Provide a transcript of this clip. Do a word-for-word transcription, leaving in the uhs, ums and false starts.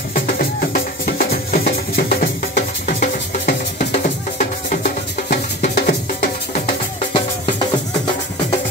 (no speech)